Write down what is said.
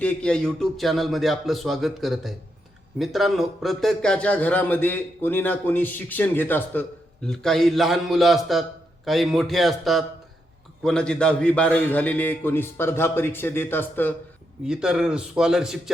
Take या YouTube चॅनलमध्ये आपलं स्वागत करत आहे. मित्रांनो, प्रत्येकाच्या घरामध्ये कोणी ना कोणी शिक्षण घेत असतं. काही लहान मुलं असतात, काही मोठे असतात, कोणाची 10वी 12वी झालेली आहे, कोणी स्पर्धा परीक्षा देत असतं, इतर स्कॉलरशिपच्या.